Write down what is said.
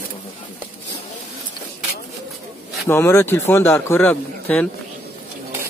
Номери телефон дар кора тен.